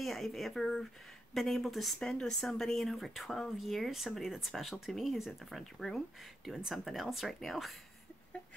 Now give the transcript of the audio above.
I've ever been able to spend with somebody in over 12 years, somebody that's special to me who's in the front room doing something else right now.